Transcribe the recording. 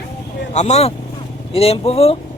అమ్మా, ఇదేం పువ్వు?